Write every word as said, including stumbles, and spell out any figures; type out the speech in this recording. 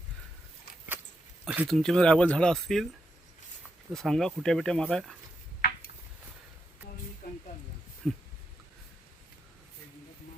अशी तुमची पण रायवल झाडं असतील तर सांगा, खुट्या बिट्या माराय.